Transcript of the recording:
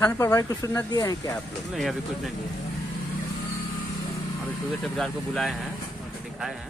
थाना प्रभारी को सूचना दिए हैं क्या आप लोग? नहीं, अभी कुछ नहीं दिए। अभी सुबह चौकीदार को बुलाए हैं, उनसे दिखाए हैं।